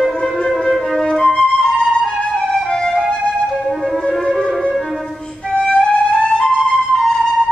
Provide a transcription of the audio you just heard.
(no speech)